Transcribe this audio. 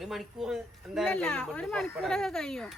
ഒരു മണിക്കൂർ. ഇല്ലല്ല, ഒരു മണിക്കൂറൊക്കെ കഴിയും.